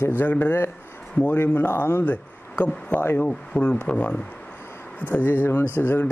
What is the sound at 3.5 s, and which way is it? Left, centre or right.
Speech, centre.